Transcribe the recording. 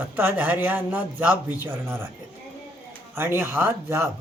सत्ताधाऱ्यांना जाब विचारणार आहेत आणि हा जाब.